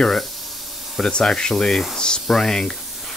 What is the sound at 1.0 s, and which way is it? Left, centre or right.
Speech, centre.